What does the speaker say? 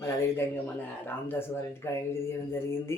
మరి అదేవిధంగా మన రామదాస్ వారి ఇంటికాడ వీడియో తీయడం జరిగింది.